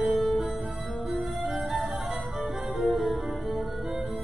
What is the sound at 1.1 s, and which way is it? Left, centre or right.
Music, centre.